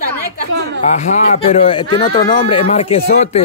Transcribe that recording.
Ajá, pero tiene otro nombre, Marquesote.